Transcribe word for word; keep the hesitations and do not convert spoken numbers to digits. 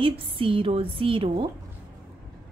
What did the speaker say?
Zero zero.